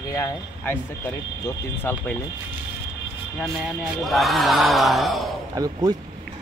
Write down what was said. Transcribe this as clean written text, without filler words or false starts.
गया है आज से करीब 2-3 साल पहले। यहाँ नया नया जो गार्डन बना हुआ है, अभी कुछ।